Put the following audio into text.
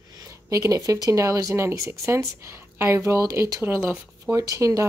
Making it $15.96. I rolled a total of $14.